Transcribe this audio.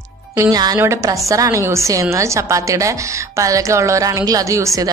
ഞാനിവിടെ പ്രസ്സറാണ് യൂസ് ചെയ്യുന്നത്. ചപ്പാത്തിയുടെ പലക ഉള്ളവരാണെങ്കിൽ അത് യൂസ് ചെയ്താൽ.